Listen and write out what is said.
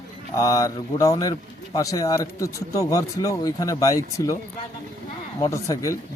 আর গোডাউনের পাশে আর একটু ছোট্ট ঘর ছিল, ওইখানে বাইক ছিল, মোটরসাইকেল।